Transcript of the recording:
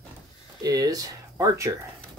is Archer.